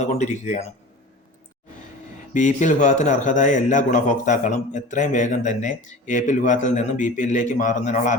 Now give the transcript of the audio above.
കൊണ്ടിരിക്കുകയാണ്. BPL വിഭാഗത്തിന് അർഹരായ എല്ലാ ഗുണഭോക്താക്കളും എത്രയും വേഗം തന്നെ APL വിഭാഗത്തിൽ നിന്നും BPLലേക്ക് മാറുന്നതിനുള്ള.